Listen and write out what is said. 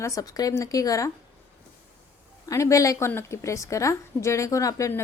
Subscribe नक्की करा आणि बेल आयकॉन नक्की प्रेस करा, जेणेकरून आपल्या.